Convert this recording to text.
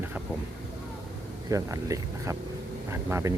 นะครับผม เครื่องอัดเหล็กนะครับอัดมาเป็น